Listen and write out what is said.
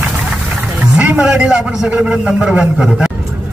Zee मराठीला आपण सगळे मिळून नंबर 1 करू.